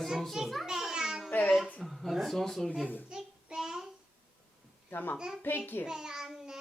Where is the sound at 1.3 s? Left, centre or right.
Left.